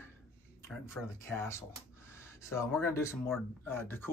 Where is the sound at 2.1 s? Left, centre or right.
Centre.